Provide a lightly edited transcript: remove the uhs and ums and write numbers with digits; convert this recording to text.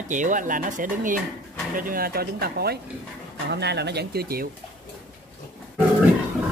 Chịu là nó sẽ đứng yên cho chúng ta phối. Còn hôm nay là nó vẫn chưa chịu.